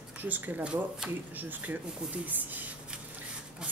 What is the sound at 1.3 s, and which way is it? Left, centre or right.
Speech, right.